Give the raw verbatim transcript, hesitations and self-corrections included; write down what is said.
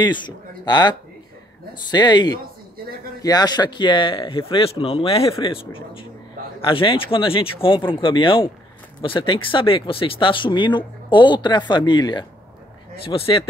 Isso, tá? Você aí que acha que é refresco, não, não é refresco, gente. A gente, quando a gente compra um caminhão, você tem que saber que você está assumindo outra família. Se você